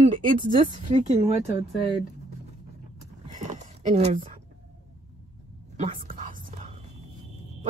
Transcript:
It's just freaking hot outside. Anyways, mask first.